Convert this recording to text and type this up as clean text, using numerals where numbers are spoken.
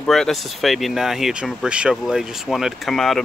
Brett, this is Fabian down here at Jimmy Britt Chevrolet. Just wanted to come out and